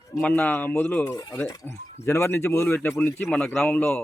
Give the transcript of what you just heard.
మొన్న మొదలు అదే జనవరి నుంచి మొదలు పెట్టినప్పటి నుంచి మన గ్రామంలో.